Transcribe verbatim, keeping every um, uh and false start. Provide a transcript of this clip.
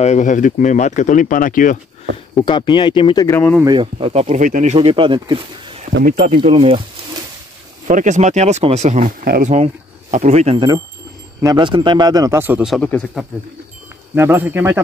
A égua de comer mato, que eu tô limpando aqui, ó, o capim, aí tem muita grama no meio, ó. Eu tô aproveitando e joguei pra dentro, porque é muito capim pelo meio, ó. Fora que esse matinho elas comem, essa rama. Elas vão aproveitando, entendeu? Nebraska não tá embaiada não, tá solta, só do que essa aqui tá presa. Nebraska quem mais tá